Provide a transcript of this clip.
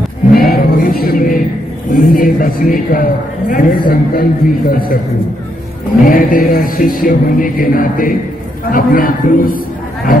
मैं भविष्य में उनसे बचने का दृढ़ संकल्प भी कर सकूं। मैं तेरा शिष्य होने के नाते अपना क्रूस।